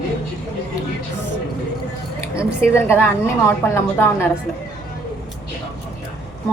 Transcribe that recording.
Season కదా, అన్ని మామిడి పండ్లు అమ్ముతా ఉన్నారు అసలు.